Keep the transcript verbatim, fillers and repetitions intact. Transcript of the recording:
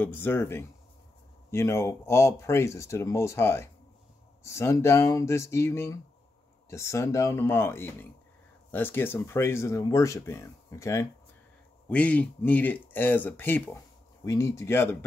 Observing, you know, all praises to the Most High. Sundown this evening to sundown tomorrow evening. Let's get some praises and worship in, okay? We need it as a people. We need to gather.